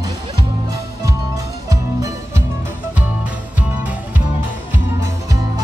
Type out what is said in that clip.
(no speech)